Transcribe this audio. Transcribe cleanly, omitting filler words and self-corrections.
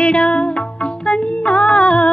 கண்ணா.